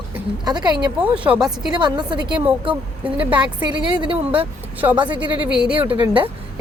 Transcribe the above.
അത് കഴിഞ്ഞപ്പോൾ ശോഭ സിറ്റിയിൽ വന്ന സ്ഥിതിക്ക് മോക്ക് ഇതിന്റെ ബാക്ക് സൈഡിൽ ഞാൻ ഇതിന് മുമ്പ് ശോഭ സിറ്റിയിലൊരു വീഡിയോ ഇട്ടിട്ടുണ്ട്.